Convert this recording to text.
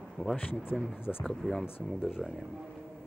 Właśnie tym zaskakującym uderzeniem.